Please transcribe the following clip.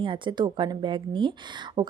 আছে, তো ওখানে ব্যাগ নিয়ে।